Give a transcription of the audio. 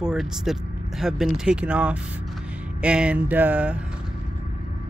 Boards that have been taken off, and